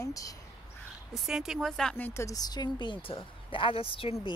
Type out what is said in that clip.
The same thing was happening to the string bean too, the other string bean.